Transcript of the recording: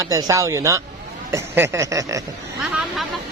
แต่เช้าอยู่เนาะ มาหอมหอมมา